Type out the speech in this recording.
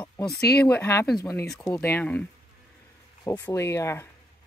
We'll see what happens when these cool down. Hopefully,